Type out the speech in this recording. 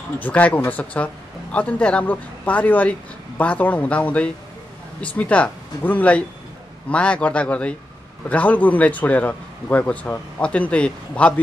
झुकाएको हुनसक्छ। अत्यन्तै राम्रो पारिवारिक वातावरण हुँदाहुँदै स्मिता गुरुङलाई माया गर्दा गर्दै राहुल गुरुङलाई छोडेर गएको छ। अत्यन्तै भाव।